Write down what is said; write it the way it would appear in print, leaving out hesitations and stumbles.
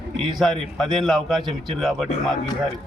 ఈసారి 10 ఏళ్ళ అవకాశం ఇచ్చారు కాబట్టి మాకు ఈసారి.